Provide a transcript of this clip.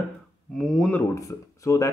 മൂന്ന് Roots. So that.